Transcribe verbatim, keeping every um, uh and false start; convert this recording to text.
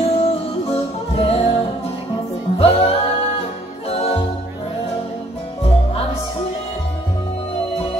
Look down at the cold, cold ground. I'm slipping.